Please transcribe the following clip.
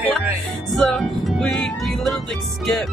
So we literally skip.